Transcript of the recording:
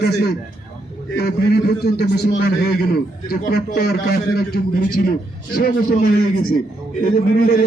কাছে এই বুড়ি পর্যন্ত মুসলমান হয়ে গেল, যে কট্টর কাফের একজন বুড়ি ছিল, সে মুসলমান হয়ে গেছে। এই যে বুড়ির।